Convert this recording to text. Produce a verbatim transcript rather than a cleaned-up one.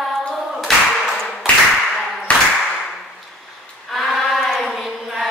I'm in my